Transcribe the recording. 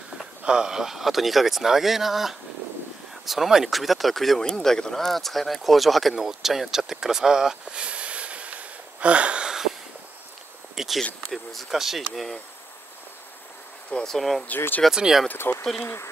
はあ、あと2ヶ月長えな。その前にクビだったらクビでもいいんだけどな。使えない工場派遣のおっちゃんやっちゃってっからさ。はあ、生きるって難しいね。あとはその11月に辞めて鳥取に。